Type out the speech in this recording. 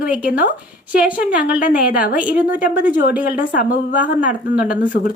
പങ്കുവെക്കുന്നു. ശേഷം ഞങ്ങളുടെ നേതാവ് 250 ജോഡികളുടെ സമവിവാഹം നടത്തുന്നുണ്ടെന്ന്.